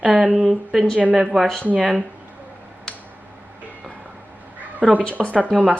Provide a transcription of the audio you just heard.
Będziemy właśnie robić ostatnią maskę.